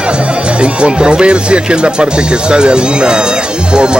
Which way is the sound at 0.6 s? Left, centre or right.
Right.